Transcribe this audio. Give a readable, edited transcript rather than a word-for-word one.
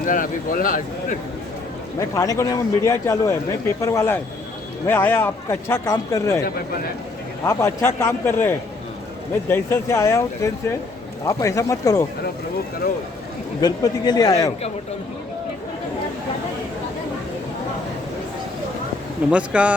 अभी बोला. मैं खाने को नहीं, मैं मीडिया चालू है, मैं पेपर वाला है, मैं आया. आप अच्छा काम कर रहे हैं. पेपर है. आप अच्छा काम कर रहे हैं. मैं दहीसर से आया हूँ ट्रेन से. आप ऐसा मत करो. करो प्रभु, करो. गणपति के लिए आया हूँ. इनका फोटो. नमस्कार.